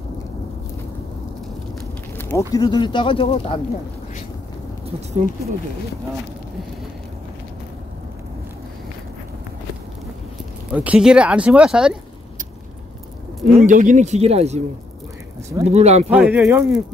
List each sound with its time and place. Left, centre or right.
2.1 s a sound: centre
2.5 s speech: centre
10.7 s speech: centre
13.6 s speech: right
16.1 s speech: centre